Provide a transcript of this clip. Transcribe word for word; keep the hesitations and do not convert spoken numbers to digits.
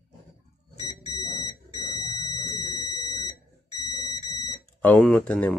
Aún no tenemos.